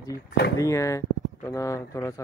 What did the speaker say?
जी सर्दी हैं तो ना थोड़ा सा।